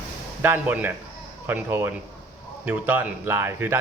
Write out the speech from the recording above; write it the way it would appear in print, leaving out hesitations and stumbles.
ด้านบนเนี่ย control neutral line คือด้าน